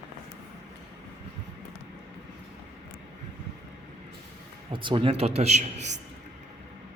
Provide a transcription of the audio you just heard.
Odsłonięto też.